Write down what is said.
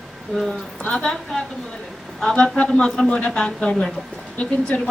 Aadhaar card മുതൽ, Aadhaar card മാത്രം പോരാ, പാൻ കാർഡ് വേണം. ഇതൊക്കെ.